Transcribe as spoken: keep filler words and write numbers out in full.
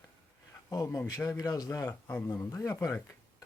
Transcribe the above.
Olmamışa biraz daha anlamında yaparak.